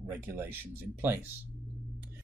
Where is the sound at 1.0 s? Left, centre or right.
Right.